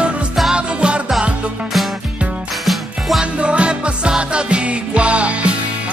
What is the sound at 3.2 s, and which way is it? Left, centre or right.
Music, right.